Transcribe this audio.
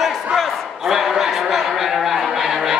Express. All right, all right, all right, all right, all right, all right, all right.